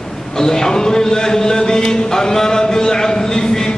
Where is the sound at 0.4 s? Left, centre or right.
Centre.